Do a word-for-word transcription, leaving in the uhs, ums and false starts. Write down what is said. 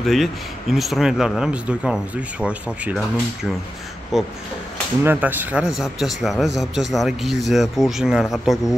Turdagi instrumentlardan ham biz do'konimizda yuz foiz topishinglar mumkin. Xo'p, undan tashqari zapchaslari, zapchaslari gilza, porshenlari, hattoki.